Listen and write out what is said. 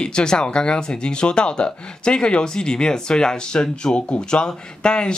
就像我刚刚曾经说到的，这个游戏里面虽然身着古装，但